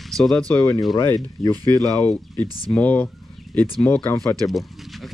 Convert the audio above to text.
So that's why when you ride, you feel how it's more comfortable.